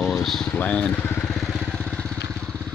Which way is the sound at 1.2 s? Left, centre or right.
Centre.